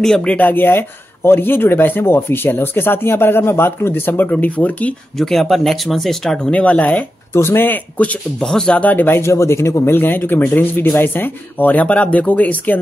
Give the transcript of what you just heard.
Update आ गया है और ये जो डिवाइस है वो ऑफिशियल है। उसके साथ ही यहाँ पर अगर मैं बात करूं दिसंबर 24 की, जो कि यहाँ पर नेक्स्ट मंथ से स्टार्ट होने वाला है, तो उसमें कुछ बहुत ज्यादा डिवाइस जो है वो देखने को मिल गए हैं, जो कि मिड रेंज भी डिवाइस हैं। और यहाँ पर आप देखोगे इसके